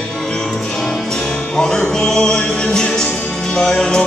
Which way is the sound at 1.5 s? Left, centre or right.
Centre.